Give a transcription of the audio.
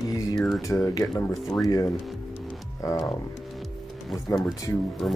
Easier to get number 3 in with number 2 removed.